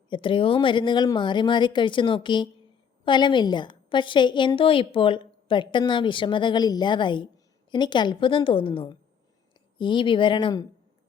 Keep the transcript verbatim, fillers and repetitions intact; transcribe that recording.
എത്രയോ മരുന്നുകൾ മാറി മാറി കഴിച്ചു നോക്കി, ഫലമില്ല. പക്ഷേ എന്തോ ഇപ്പോൾ പെട്ടെന്ന് ആ വിഷമതകളില്ലാതായി. എനിക്ക് അത്ഭുതം തോന്നുന്നു. ഈ വിവരണം.